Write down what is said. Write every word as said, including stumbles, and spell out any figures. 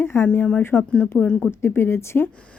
আমি আমার স্বপ্ন পূরণ করতে পেরেছি।